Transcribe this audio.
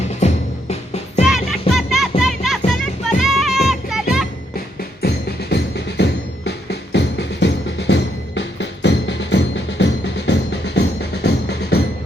Salute करना, salute parade, salute.